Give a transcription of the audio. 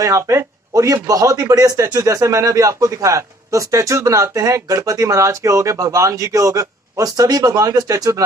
यहाँ पे। और ये बहुत ही बढ़िया स्टैचू जैसे मैंने अभी आपको दिखाया, तो स्टैचूज बनाते हैं, गणपति महाराज के हो गए, भगवान जी के हो गए, और सभी भगवान के स्टैचू।